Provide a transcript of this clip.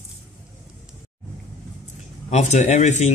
After everything